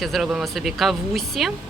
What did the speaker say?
Зробимо собі кавусі.